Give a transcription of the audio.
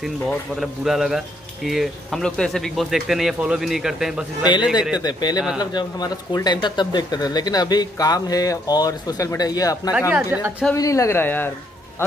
बहुत मतलब बुरा लगा कि हम लोग तो ऐसे बिग बॉस देखते नहीं है, फॉलो भी नहीं करते हैं, बस इस बार देख रहे पहले देखते थे, पहले मतलब जब हमारा स्कूल टाइम था तब देखते थे, लेकिन अभी काम है और सोशल मीडिया ये अपना काम के लिए। अच्छा भी नहीं लग रहा यार।